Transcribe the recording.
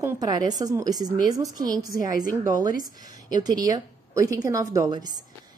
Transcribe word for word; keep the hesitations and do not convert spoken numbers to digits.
Comprar essas, esses mesmos quinhentos reais em dólares, eu teria oitenta e nove dólares.